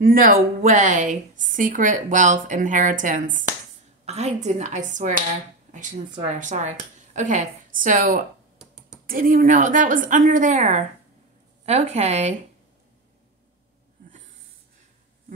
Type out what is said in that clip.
No way. Secret wealth inheritance. I didn't, I swear. I shouldn't swear, sorry. Okay, so didn't even know that was under there. Okay.